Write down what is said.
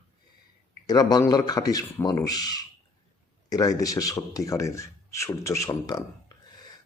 এরা বাংলার খাঁটি মানুষ, এরাই দেশের সত্যিকারের সূর্য সন্তান।